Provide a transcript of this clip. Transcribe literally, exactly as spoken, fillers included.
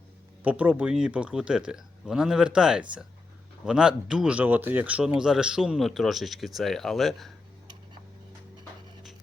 Попробуй її покрутити. Вона не вертається. Вона дуже, от, якщо, ну, зараз шумно трошечки цей, але.